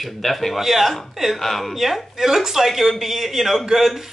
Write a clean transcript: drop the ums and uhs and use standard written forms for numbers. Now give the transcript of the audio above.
Should definitely watch this one. Yeah, it looks like it would be, you know, good.